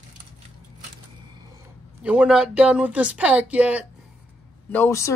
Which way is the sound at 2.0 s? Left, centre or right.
Centre.